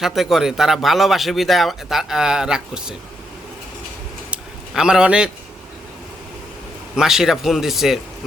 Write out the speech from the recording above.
সাথে করে, তারা ভালোবাসে বিদায় রাগ করছে। আমার অনেক মাসিরা ফোন দিচ্ছে।